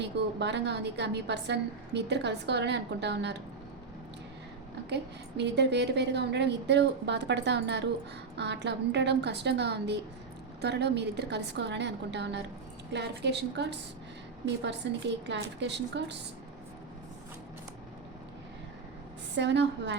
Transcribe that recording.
మీకు భారంగా ఉంది. మీ పర్సన్ మీ ఇద్దరు కలుసుకోవాలని అనుకుంటా ఉన్నారు. ఓకే, మీరిద్దరు వేరు వేరుగా ఉండడం ఇద్దరు బాధపడుతూ ఉన్నారు. అట్లా ఉండడం కష్టంగా ఉంది. త్వరలో మీరిద్దరు కలుసుకోవాలని అనుకుంటా ఉన్నారు. క్లారిఫికేషన్ కార్డ్స్, మీ పర్సన్కి clarification cards. Seven of.